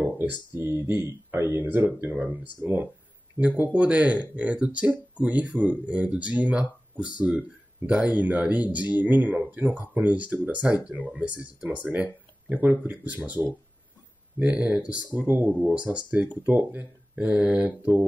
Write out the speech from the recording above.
std in0 っていうのがあるんですけども、で、ここで、check if、gmax 大なり g minimum っていうのを確認してくださいっていうのがメッセージ言ってますよね。で、これをクリックしましょう。で、スクロールをさせていくと、で、